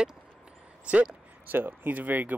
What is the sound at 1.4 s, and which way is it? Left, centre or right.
Speech, right.